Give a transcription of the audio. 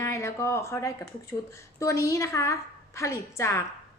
ง่ายแล้วก็เข้าได้กับทุกชุด ตัวนี้นะคะผลิตจาก